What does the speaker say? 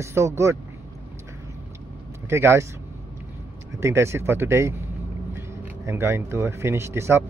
So good. Okay guys, I think that's it for today. I'm going to finish this up.